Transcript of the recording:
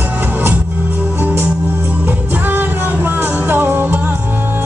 Que ya no aguanto más.